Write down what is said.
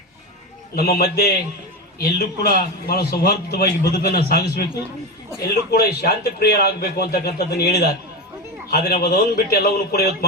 ನಮ್ಮ ಮಧ್ಯೆ ಎಲ್ಲರೂ ಕೂಡ ಬಹಳ ಸೌಹಾರ್ದವಾಗಿ ಬದುಕನ್ನು ಸಾಗಿಸಬೇಕು, ಎಲ್ಲರೂ ಕೂಡ ಶಾಂತಿ ಪ್ರಿಯರಾಗಬೇಕು ಅಂತಕ್ಕಂಥದ್ದನ್ನು ಹೇಳಿದ್ದಾರೆ. ಆದರೆ ನಾವು ಅದನ್ನು ಬಿಟ್ಟು ಎಲ್ಲವನ್ನು ಕೂಡ ಇವತ್ತು.